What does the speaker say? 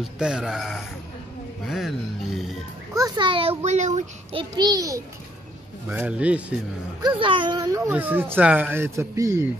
Terra. Belli. Cosa è quello e pig? Bellissimo. Cosa è? It's a pig.